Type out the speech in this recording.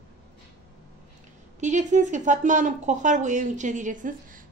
Diyeceksiniz ki Fatma Hanım kokar bu evin içine diyeceksiniz.